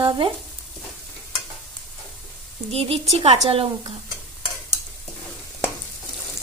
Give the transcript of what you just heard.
হবে। দিয়ে দিচ্ছি কাঁচা লঙ্কা।